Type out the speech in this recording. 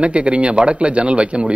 என்ன கேட்குறீங்க, வடக்குல ஜன்னல் வைக்க முடியும்.